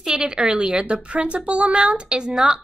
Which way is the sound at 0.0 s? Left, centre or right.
Centre.